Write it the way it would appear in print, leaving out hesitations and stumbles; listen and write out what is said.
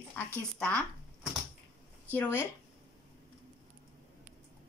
Aquí está. Quiero ver.